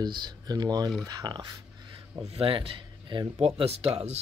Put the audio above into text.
Is in line with half of that, and what this does